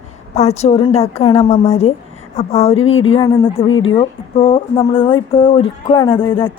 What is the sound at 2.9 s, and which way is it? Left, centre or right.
Speech, left.